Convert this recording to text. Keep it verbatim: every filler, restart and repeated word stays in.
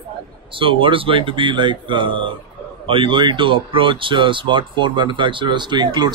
So what is going to be like, uh, are you going to approach uh, smartphone manufacturers to include